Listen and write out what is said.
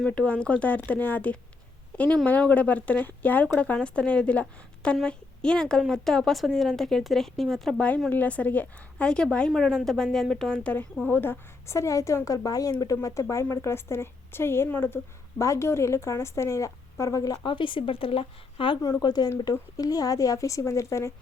ಅಂದ್ಬಿಟ್ಟು ಅಂದ್ಕೊಳ್ತಾ ಇರ್ತಾನೆ ಆದಿ. ಇನ್ನು ಮನೆ ಒಳಗಡೆ ಬರ್ತಾನೆ, ಯಾರು ಕೂಡ ಕಾಣಿಸ್ತಾನೆ ಇರೋದಿಲ್ಲ. ತನ್ಮಯ್, ಏನು ಅಂಕಲ್ ಮತ್ತೆ ವಾಪಸ್ ಬಂದಿದ್ದೀರ ಅಂತ ಕೇಳ್ತಾರೆ. ನಿಮ್ಮ ಹತ್ರ ಬಾಯಿ ಮಾಡಲಿಲ್ಲ ಸರಿಗೆ, ಅದಕ್ಕೆ ಬಾಯಿ ಮಾಡೋಣ ಅಂತ ಬಂದೆ ಅಂದ್ಬಿಟ್ಟು ಅಂತಾರೆ. ಓ ಹೌದಾ, ಸರಿ ಆಯಿತು ಅಂಕಲ್ ಬಾಯಿ ಅಂದ್ಬಿಟ್ಟು ಮತ್ತೆ ಬಾಯಿ ಮಾಡಿ ಕಳಿಸ್ತಾನೆ. ಛೇ, ಏನು ಮಾಡೋದು, ಭಾಗ್ಯ ಅವ್ರು ಎಲ್ಲೂ ಕಾಣಿಸ್ತಾನೆ ಇಲ್ಲ. ಪರವಾಗಿಲ್ಲ, ಆಫೀಸಿಗೆ ಬರ್ತಾರಲ್ಲ ಆಗ ನೋಡ್ಕೊಳ್ತೀವಿ ಅಂದ್ಬಿಟ್ಟು ಇಲ್ಲಿ ಆದಿ ಆಫೀಸಿಗೆ ಬಂದಿರ್ತಾನೆ.